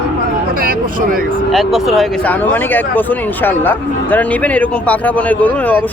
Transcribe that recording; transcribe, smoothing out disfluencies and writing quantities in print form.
ওটা 1 বছর হয়ে গেছে। 1 বছর হয়ে গেছে, আনুমানিক 1 বছর ইনশাআল্লাহ। যারা নেবেন এরকম পাখরা বনের গরু অবশ্যই।